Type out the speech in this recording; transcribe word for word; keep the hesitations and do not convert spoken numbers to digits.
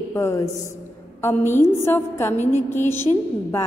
Papers, a means of communication by.